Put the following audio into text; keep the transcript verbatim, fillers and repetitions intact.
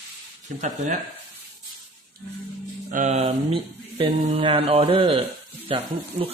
เข็มขัดตัวเนี้ย เอ่อมีเป็นงานออเดอร์จากลูก